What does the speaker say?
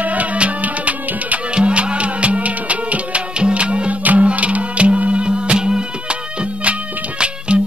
रूप तेरा।